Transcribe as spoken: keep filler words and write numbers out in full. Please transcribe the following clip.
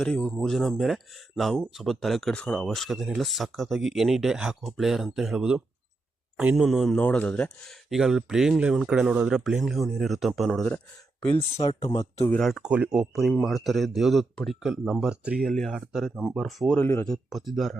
ಇವ್ರು ಮೂರು ಜನ ಮೇಲೆ ನಾವು ಸ್ವಲ್ಪ ತಲೆ ಕೆಡಿಸ್ಕೊಳ್ಳೋ ಅವಶ್ಯಕತೆ ಇಲ್ಲ. ಸಖತ್ತಾಗಿ ಎನಿ ಡೇ ಹಾಕೋ ಪ್ಲೇಯರ್ ಅಂತ ಹೇಳ್ಬೋದು. ಇನ್ನು ನೋಡೋದಾದರೆ ಈಗ ಅಲ್ಲಿ ಪ್ಲೇಯಿಂಗ್ ಲೆವೆನ್ ಕಡೆ ನೋಡೋದಾದರೆ, ಪ್ಲೇಯಿಂಗ್ ಲೆವೆನ್ ಏನಿರುತ್ತಪ್ಪ ನೋಡಿದ್ರೆ, ಫಿಲ್ ಸಾಲ್ಟ್ ಮತ್ತು ವಿರಾಟ್ ಕೊಹ್ಲಿ ಓಪನಿಂಗ್ ಮಾಡ್ತಾರೆ. ದೇವದತ್ ಪಡಿಕ್ಕಲ್ ನಂಬರ್ ತ್ರೀಯಲ್ಲಿ ಆಡ್ತಾರೆ. ನಂಬರ್ ಫೋರಲ್ಲಿ ರಜತ್ ಪಾಟೀದಾರ್.